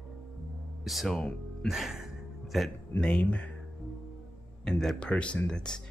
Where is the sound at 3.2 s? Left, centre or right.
Left.